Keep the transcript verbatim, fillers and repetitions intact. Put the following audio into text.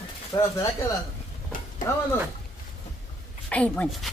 Pero será que la... Vámonos. Ay, bueno.